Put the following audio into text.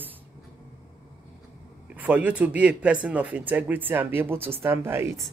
For you to be a person of integrity and be able to stand by it.